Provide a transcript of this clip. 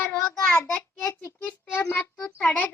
ರೋಗ, ಅದಕ್ಕೆ ಚಿಕಿತ್ಸೆ ಮತ್ತು ತಡೆ.